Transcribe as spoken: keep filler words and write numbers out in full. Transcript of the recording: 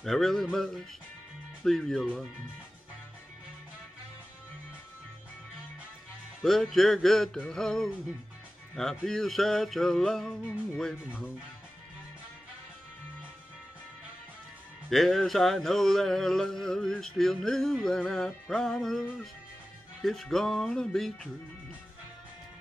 I really must leave you alone. But you're good to hold. I feel such a long way from home. Yes, I know that our love is still new, and I promise it's gonna be true.